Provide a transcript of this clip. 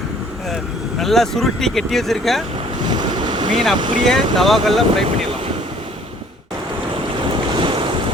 நல்லா சுருட்டி கட்டி வச்சுருக்க மீன் அப்படியே தவாக்கல்ல ஃப்ரை பண்ணிடலாம்.